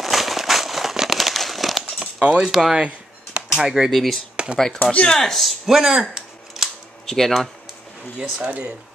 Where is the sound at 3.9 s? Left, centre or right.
Centre.